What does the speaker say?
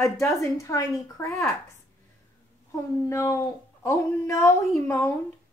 A dozen tiny cracks. Oh no, oh no, he moaned.